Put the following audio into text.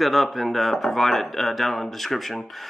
That up and provide it down in the description.